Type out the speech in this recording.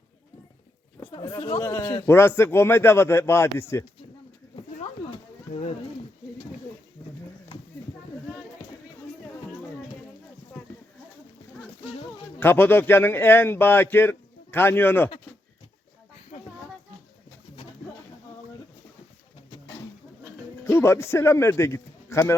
Burası Komeda Vadisi. Kapadokya'nın en bakir kanyonu. Tuğba bir selam ver de git. Kamera.